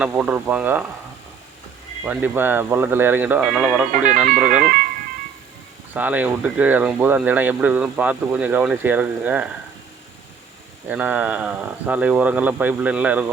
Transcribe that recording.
போட்டிருப்பாங்க. வண்டி பள்ளத்தில் இறங்கிடும். அதனால் வரக்கூடிய நண்பர்கள் சாலையை விட்டு கீழே இறங்கும்போது அந்த இடம் எப்படி இருக்குதுன்னு பார்த்து கொஞ்சம் கவனித்து இறங்குங்க. ஏன்னா சாலை ஓரங்களில் பைப் லைன்லாம் இருக்கும்.